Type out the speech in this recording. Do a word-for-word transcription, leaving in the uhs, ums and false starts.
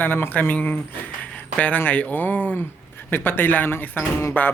Wala naman kaming pera ngayon. Nagpatay lang ng isang baboy.